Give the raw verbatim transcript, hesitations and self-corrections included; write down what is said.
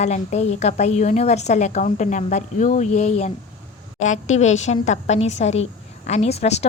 అంటే ఇకపై universal account number U A N activation తప్పనిసరి అని స్పష్టం.